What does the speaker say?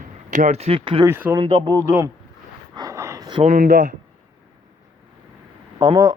Gerçek küreyi sonunda buldum. Sonunda. Ama.